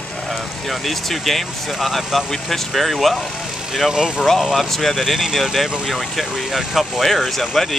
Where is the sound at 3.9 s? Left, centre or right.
Centre.